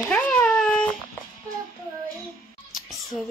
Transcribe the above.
Hi. So.